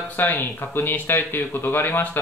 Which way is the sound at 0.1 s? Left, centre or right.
Left.